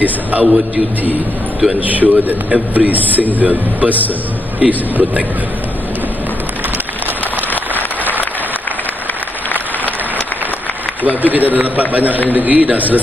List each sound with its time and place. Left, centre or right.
0.0 s a man's voice: right
1.8 s a man's voice: right
11.2 s a man's voice: right